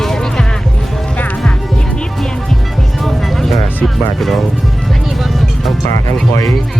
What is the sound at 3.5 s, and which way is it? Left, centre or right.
Speech, centre.